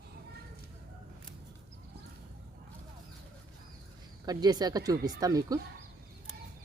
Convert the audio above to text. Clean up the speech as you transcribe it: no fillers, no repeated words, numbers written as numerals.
Cut చేశాక చూపిస్తా మీకు.